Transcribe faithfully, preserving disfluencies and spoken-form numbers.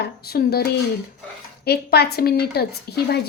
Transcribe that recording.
सुंदर येईल. एक पाच मिनिटच ही भाजी.